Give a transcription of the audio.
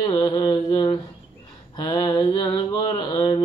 هذا القرآن.